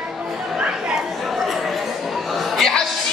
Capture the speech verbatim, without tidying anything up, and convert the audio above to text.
يحس.